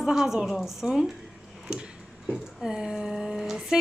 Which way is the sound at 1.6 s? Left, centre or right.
Centre.